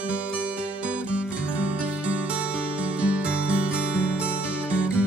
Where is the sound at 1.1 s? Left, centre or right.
Right.